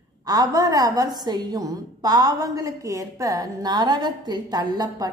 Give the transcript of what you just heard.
அவரவர் செய்யும் பாவங்களுக்கு ஏற்ப நரகத்தில் தள்ளப்பட்டு.